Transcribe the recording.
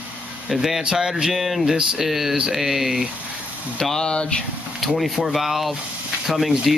Advanced hydrogen. This is a Dodge 24 valve Cummins.